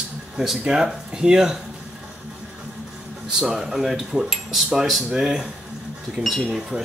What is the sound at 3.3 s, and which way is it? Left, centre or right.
Speech, centre.